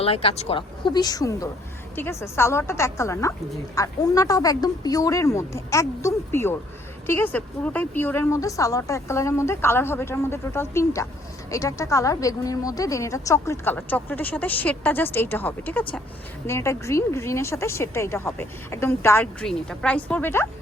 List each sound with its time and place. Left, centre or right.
0.0 s a woman's voice: left